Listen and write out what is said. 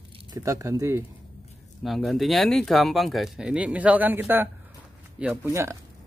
Kita ganti. Nah, gantinya ini gampang guys. Ini misalkan kita ya punya.